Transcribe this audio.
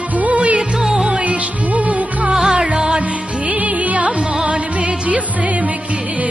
Kujtojsh fukaran, hej aman me gjithse me ke.